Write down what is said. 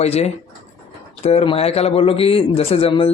पाहिजे. तर मायकाला बोललो की जसं जमेल.